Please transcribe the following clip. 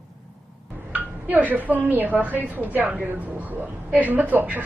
又是蜂蜜和黑醋酱这个组合，为什么总是？